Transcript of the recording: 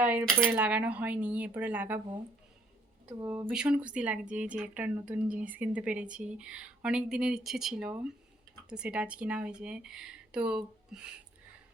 এরপরে লাগানো হয়নি, এরপরে লাগাবো। তো ভীষণ খুশি লাগছে যে একটা নতুন জিনিস কিনতে পেরেছি। অনেক দিনের ইচ্ছে ছিল, তো সেটা আজ কেনা হয়েছে। তো।